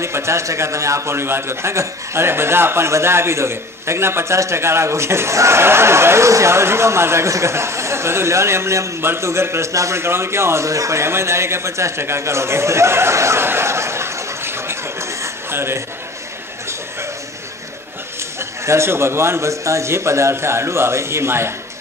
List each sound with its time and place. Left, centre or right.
0.0 s a man's voice: right
18.7 s a man's voice: right